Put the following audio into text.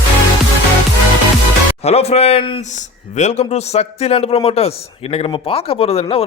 Hello friends, welcome to Sakthi Land Promoters. இன்றைக்கி நம்ம பார்க்க போகிறது என்ன, ஒரு